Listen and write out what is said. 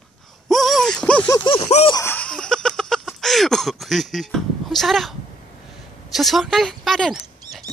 Không sao đâu. Xuống xuống, nhanh lên, ba đền.